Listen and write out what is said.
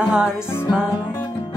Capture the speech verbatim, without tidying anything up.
Heart is smiling.